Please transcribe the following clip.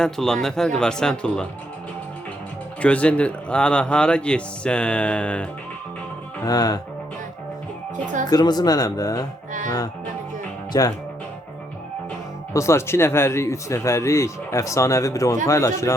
Sən tullan, nə fərqi var, sən tullan. Gözün hara getsən? Hə. Qırmızı mənəm də. Hə. Mən də görürəm. Gəl. Dostlar, 2 nəfərlik, 3 nəfərlik əfsanəvi bir oyun paylaşıram.